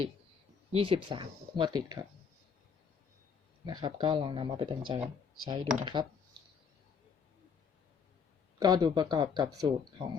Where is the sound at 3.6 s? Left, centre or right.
Centre.